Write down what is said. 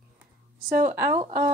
So out